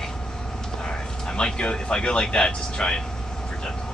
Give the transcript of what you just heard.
Alright, I might go, if I go like that, just try and pretend.